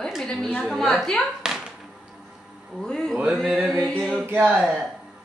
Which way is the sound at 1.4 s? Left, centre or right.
Centre.